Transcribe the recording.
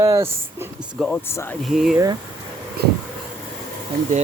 Yes, let's go outside here. And then